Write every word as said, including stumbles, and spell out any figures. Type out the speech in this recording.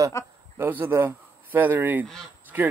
Those are the feathery security.